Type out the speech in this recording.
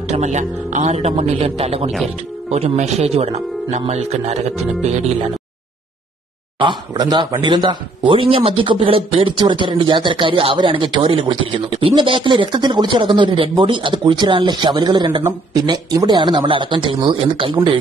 മാത്രമല്ല, ആരുടെ മുന്നിലും തലകുനിക്കരുത്. ഒരു മെസ്സേജ് വിടണം, നമ്മൾക്ക് നരകത്തിന് പേടിയില്ലെന്ന്. ആ, ഇവിടെ എന്താ വണ്ടിയിലെന്താ? ഒഴിഞ്ഞ മദ്യക്കുപ്പികളെ പേടിച്ചു പറിച്ച രണ്ട് യാത്രക്കാർ അവരാണെങ്കിൽ ചോരയിൽ കുളിച്ചിരിക്കുന്നു. പിന്നെ ബാക്കിൽ രക്തത്തിൽ കുളിച്ചു കിടക്കുന്ന ഒരു ഡെഡ് ബോഡി, അത് കുഴിച്ചിടാനുള്ള ശവലുകൾ രണ്ടെണ്ണം. പിന്നെ ഇവിടെയാണ് നമ്മൾ അടക്കം ചെയ്യുന്നത് എന്ന് കൈകൊണ്ട്.